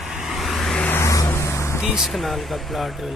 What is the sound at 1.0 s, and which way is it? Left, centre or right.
Vehicle, left.